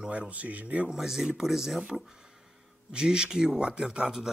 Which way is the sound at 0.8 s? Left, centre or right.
Centre.